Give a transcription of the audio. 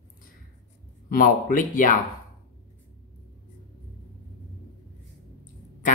1 lít dầu.